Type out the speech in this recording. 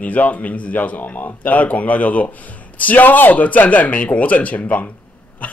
你知道名字叫什么吗？它的广告叫做“骄傲的站在美国正前方”。